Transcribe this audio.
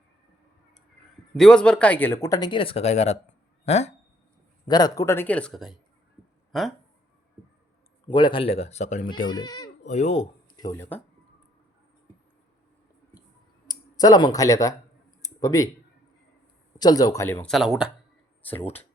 दिवसभर काय केलं? कुठं नाही केलंस का काय घरात? हां, घरात कुठं नाही केलंस का काय? हां, गोळ्या खाल्ल्या का सकाळी मी ठेवले? अयो, ठेवल्या का? चला मग खाली आता. बबी, चल जाऊ खाली मग. चला उठा, चल उठ.